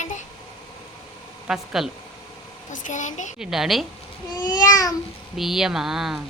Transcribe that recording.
పసకలు. Daddy బియ్యమా?